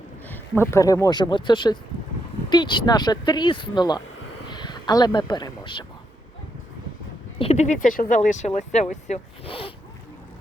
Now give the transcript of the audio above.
Ми переможемо. Це щось піч наша тріснула. Але ми переможемо. І дивіться, що залишилося ось.